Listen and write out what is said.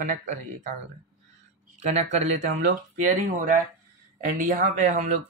Connect कर लेते हैं हम लोग, पेयरिंग हो रहा है। एंड यहाँ पे हम लोग।